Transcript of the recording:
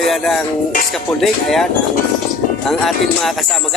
Ayan ang scaffolding. Ayan ang ating mga kasama.